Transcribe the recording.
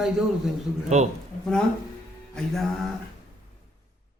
देवर होतं सगळं. हो. पुन्हा आईला.